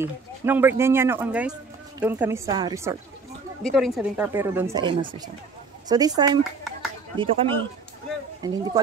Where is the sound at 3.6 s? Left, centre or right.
Centre; by 7.6 s right.